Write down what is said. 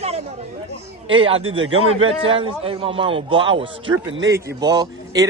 Hey, I did the gummy bear challenge. Hey, my mama, boy, I was stripping naked, boy. Hey,